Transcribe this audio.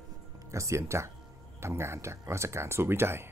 เกษียณจากทำงานจากราชการศูนย์วิจัย